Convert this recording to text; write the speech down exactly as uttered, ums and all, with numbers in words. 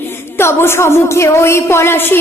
তব সম্মুখে ওই পলাশী।